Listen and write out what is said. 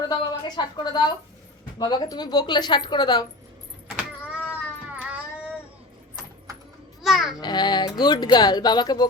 করে দাও বাবাকে, শার্ট করে দাও বাবাকে, তুমি বকলে শার্ট করে দাও। গুড গার্ল, বাবাকে।